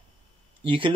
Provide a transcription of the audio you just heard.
You can